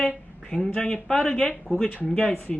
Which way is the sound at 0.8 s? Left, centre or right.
Centre.